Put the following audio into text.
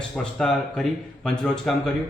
સ્પષ્ટતા કરી, પંચરોજકામ કર્યું.